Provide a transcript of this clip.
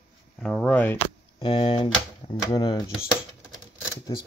All right, and I'm gonna just get this